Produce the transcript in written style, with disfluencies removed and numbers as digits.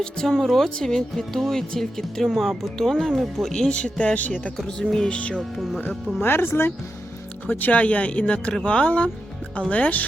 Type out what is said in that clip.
В цьому році він квітує тільки трьома бутонами, бо інші теж, я так розумію, що померзли. Хоча я і накривала, але ж.